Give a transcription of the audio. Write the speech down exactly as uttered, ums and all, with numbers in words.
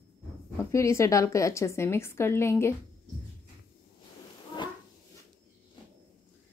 और फिर इसे डाल कर अच्छे से मिक्स कर लेंगे।